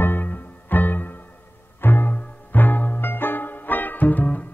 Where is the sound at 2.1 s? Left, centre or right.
Left.